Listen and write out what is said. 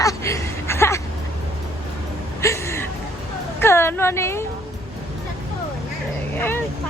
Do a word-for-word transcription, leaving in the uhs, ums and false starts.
เขินวันนี้ ฉันเขินอ่ะ